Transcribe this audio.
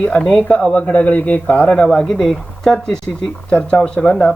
ಅನೇಕ ಅವಘಡಗಳಿಗೆ ಕಾರಣವಾಗಿದೆ. ಚರ್ಚಿಸಿ. ಚರ್ಚಾಂಶಗಳನ್ನು.